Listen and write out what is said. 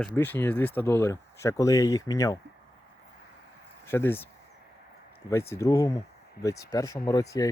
Більше ніж 200 доларів. Ще коли я їх міняв. Ще десь в 22-му, 21-му році я.